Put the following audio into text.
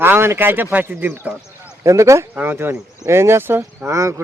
ఆమెకైతే first దింపుతాం. ఎందుకు? ఆమెతోని. ఏం చేస్తావు? ఆమెకు.